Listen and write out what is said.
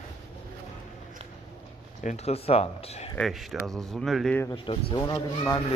Interessant, echt. Also so eine leere Station habe ich in meinem Leben.